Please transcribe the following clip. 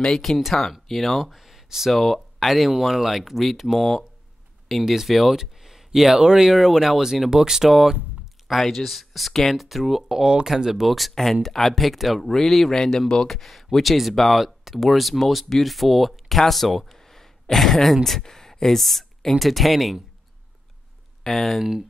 Making time, you know? So I didn't want to like read more in this field. Yeah, earlier when I was in a bookstore, I just scanned through all kinds of books and I picked a really random book, which is about world's most beautiful castle, and it's entertaining. And